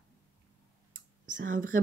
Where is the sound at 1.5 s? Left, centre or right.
Right.